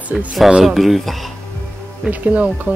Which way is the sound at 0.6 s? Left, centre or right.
Centre.